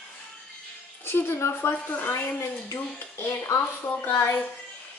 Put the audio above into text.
See the Northwestern, I am in Duke, and also guys,